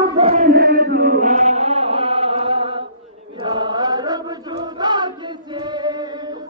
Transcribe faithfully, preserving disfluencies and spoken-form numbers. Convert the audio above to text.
या रब जुदा किसी।